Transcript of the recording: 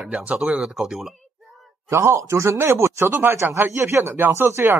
两侧都给搞丢了。然后就是内部小盾牌展开叶片的两侧这样。